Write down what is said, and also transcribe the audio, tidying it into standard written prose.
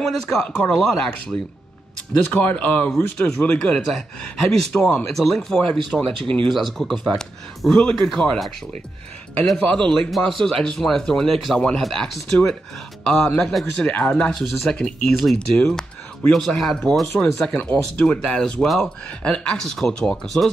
I want this card a lot, actually. This card, Rooster, is really good. It's a heavy storm. It's a Link 4 heavy storm that you can use as a quick effect. Really good card, actually. And then for other Link monsters, I just want to throw in there because I want to have access to it. Mekk-Knight Crusader Aramax, which this deck can easily do. We also had Borrelsword, this deck can also do it that as well. And Access Code Talker. So those